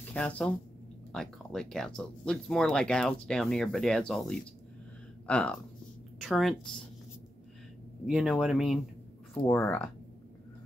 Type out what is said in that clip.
Castle. I call it castle. Looks more like a house down here, but it has all these turrets. You know what I mean? For